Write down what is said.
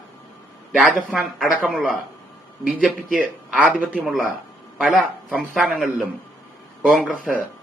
രാജസ്ഥാൻ അടക്കമുള്ള ബിജെപിക്ക് ആധിപത്യമുള്ള പല സംസ്ഥാനങ്ങളിലും കോൺഗ്രസ്.